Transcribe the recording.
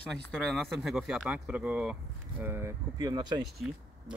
Historia następnego Fiata, którego kupiłem na części.